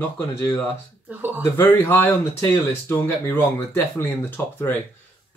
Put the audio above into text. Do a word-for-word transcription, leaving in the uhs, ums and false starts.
Not going to do that. They're very high on the tier list, don't get me wrong, they're definitely in the top three.